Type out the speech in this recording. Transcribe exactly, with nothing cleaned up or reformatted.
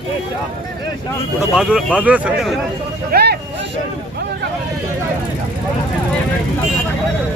थोडं बाजूला बाजूला सरका ना.